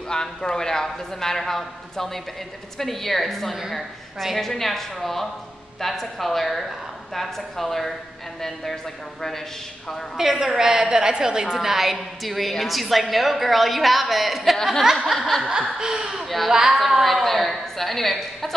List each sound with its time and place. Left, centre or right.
0.1 s a man's voice: centre
10.1 s a woman's voice: centre
14.9 s a woman's voice: centre
15.1 s a woman's voice: centre
15.4 s speech: centre
16.3 s a woman's voice: centre